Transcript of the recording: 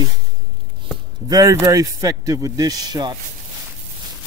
Very, very effective with this shot.